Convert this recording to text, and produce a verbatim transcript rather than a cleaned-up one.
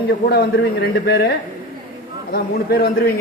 நீங்க கூட வந்துருவீங்க ரெண்டு பேரு, அதான் மூணு பேர் வந்துருவீங்க.